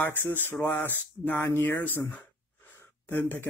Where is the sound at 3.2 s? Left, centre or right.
Left.